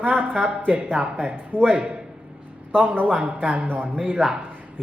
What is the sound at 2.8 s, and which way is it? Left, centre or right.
Speech, right.